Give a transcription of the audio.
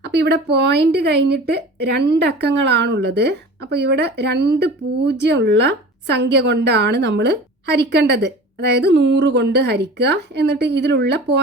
അപ്പോൾ ഇവിടെ പോയിന്റ് കഴിഞ്ഞിട്ട് രണ്ടക്കങ്ങളാണുള്ളത്. അപ്പോൾ ഇവിടെ രണ്ട് പൂജ്യമുള്ള സംഖ്യ കൊണ്ടാണ് നമ്മൾ ഹരിക്കേണ്ടത്. അതായത് 100 കൊണ്ട് ഹരിക്കുക. എന്നിട്ട് ഇതിലുള്ള